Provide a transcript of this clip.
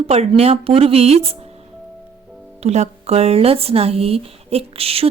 पडण्यापूर्वीच तुला कळलंच नाही एक.